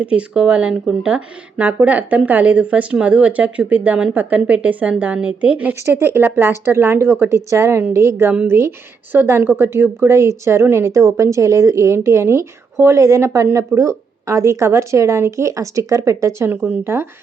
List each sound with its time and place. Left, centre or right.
0.0 s speech: centre
5.8 s a woman's voice: right
8.3 s a woman's voice: right
16.5 s a woman's voice: right